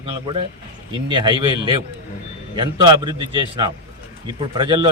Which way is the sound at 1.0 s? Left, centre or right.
Centre.